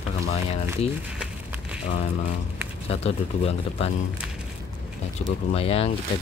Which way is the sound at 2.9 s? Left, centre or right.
Left.